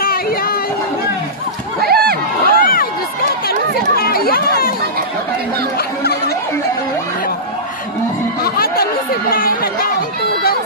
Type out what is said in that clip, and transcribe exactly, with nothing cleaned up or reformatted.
Brian. Ayan! Ay, Diyos ko, talon si Brian. Oo, talon si Brian. Nagkauntugan.